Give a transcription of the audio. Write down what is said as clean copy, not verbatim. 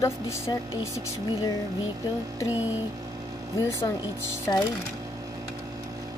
Of this set, a six-wheeler vehicle, 3 wheels on each side.